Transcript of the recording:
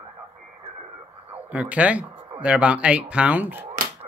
Okay, they're about £8.